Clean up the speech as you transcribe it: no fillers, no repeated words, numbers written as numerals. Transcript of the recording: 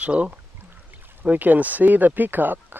So we can see the peacock.